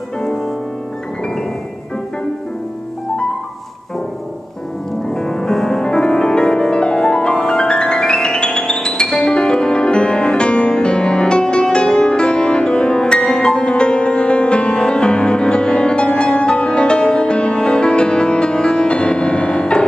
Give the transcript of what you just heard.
(no speech)